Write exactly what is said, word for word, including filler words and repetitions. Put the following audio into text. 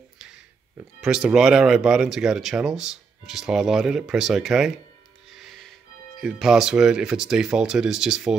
Press the right arrow button to go to channels. I've just highlighted it. Press OK. Password, if it's defaulted, is just four.